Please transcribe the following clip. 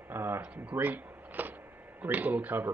Great, great little cover.